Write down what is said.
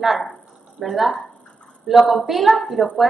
Claro, ¿verdad? Lo compila y lo puede.